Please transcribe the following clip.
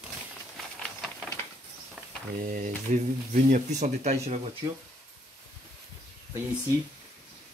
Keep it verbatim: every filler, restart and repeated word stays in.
Et je vais venir plus en détail sur la voiture. Vous voyez ici.